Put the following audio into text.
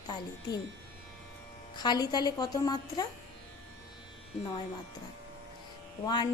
তালি 3। খালি তালে কত মাত্রা? 9 মাত্রা। 1।